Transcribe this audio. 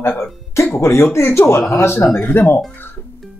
なんか結構これ予定調和の話なんだけど、でも、